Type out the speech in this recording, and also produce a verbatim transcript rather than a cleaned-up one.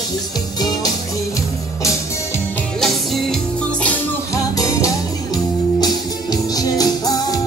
L'assurance de Mohamed Ali. J'ai pas.